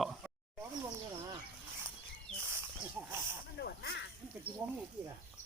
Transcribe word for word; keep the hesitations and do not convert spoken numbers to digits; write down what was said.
มันลงอยู่นะ มันโดดหน้า มันเป็นที่ว่ามีที่ล่ะ